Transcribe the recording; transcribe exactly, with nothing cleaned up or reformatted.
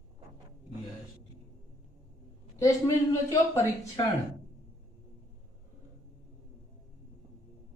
S T, test means बच्चों परीक्षण।